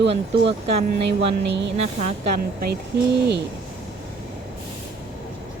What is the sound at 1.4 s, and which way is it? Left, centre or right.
Speech, right.